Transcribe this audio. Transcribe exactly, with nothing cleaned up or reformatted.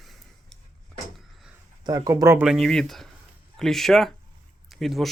Так, оброблені від кліща, від.